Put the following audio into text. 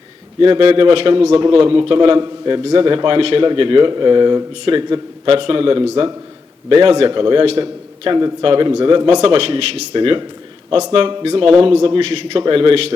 Yine belediye başkanımız da buradalar, muhtemelen bize de hep aynı şeyler geliyor. Sürekli personellerimizden beyaz yakalı veya işte kendi tabirimize de masa başı iş isteniyor. Aslında bizim alanımızda bu iş için çok elverişli.